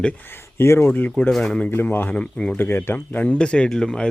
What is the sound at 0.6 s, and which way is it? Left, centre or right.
Speech, left.